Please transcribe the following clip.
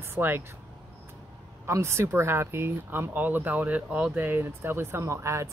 It's like, I'm super happy. I'm all about it all day, and it's definitely something I'll add.